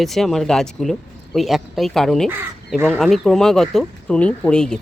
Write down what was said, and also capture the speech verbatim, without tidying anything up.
হয়েছে আমার গাছগুলো ওই একটাই কারণে, এবং আমি ক্রমাগত প্রুনিং করেই গেছি।